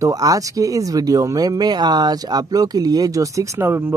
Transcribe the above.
तो आज के इस वीडियो में मैं आज आप लोगों के लिए जो 6 नवंबर।